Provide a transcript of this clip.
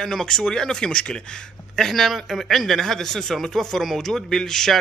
انه مكسور، يا انه في مشكلة. إحنا عندنا هذا ال sensor متوفر وموجود بالشارع.